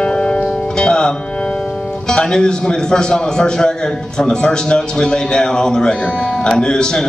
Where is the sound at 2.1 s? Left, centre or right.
Centre.